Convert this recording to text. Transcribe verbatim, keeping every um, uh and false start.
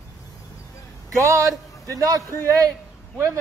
God did not create women.